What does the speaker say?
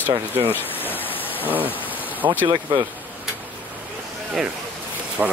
Started doing it. Oh. And what do you like about it? Yeah, it's what